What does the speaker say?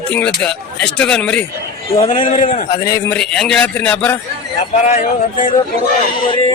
ತಿಂಗಳದ್ದು ಎಷ್ಟದ ಮರಿ? 15 ಮರಿ ಅದಾನ. 15 ಮರಿ. ಹೆಂಗ್ ಹೇಳತ್ತೀರಿ ವ್ಯಾಪಾರ? ವ್ಯಾಪಾರ 7 15, ಕೊಡೋದು 5.5.